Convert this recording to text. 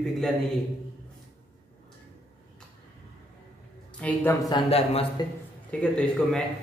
पिघला नहीं है, एकदम शानदार मस्त है, ठीक है। तो इसको मैं।